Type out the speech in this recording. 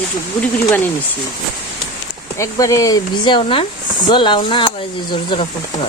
গুড়ি গুড়ি বানিয়ে নিছি, একবারে ভিজাও না, দলাও না, আবার যে জোর জোড়া পড়তে।